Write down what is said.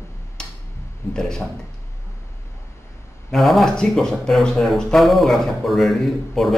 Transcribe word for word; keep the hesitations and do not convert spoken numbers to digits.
Interesante. Nada más, chicos, espero que os haya gustado. Gracias por ver, por ver.